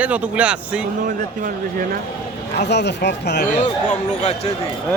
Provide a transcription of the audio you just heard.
যতগুলো আসছি। সুন্দরগঞ্জের মানুষ বেশি হয় না? আচ্ছা আচ্ছা, সব থানা। কম লোক আছে।